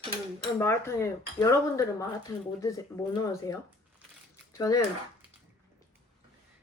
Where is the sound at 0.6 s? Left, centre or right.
Centre.